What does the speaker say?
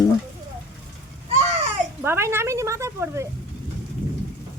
বাবাই নামিনি, মাথায় পড়বে।